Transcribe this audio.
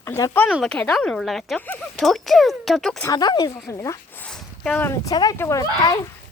제 거는 뭐 계단을 올라갔죠? 저쪽 4단에 있었습니다. 그럼 제가 이쪽으로.